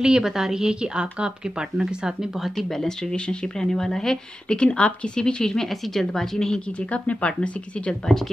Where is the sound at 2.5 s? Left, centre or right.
Centre.